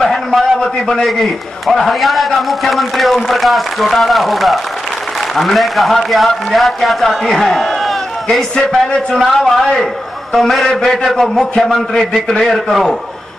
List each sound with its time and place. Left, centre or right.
0.0 s a sound: centre
0.6 s a man's voice: centre
1.0 s a man's voice: centre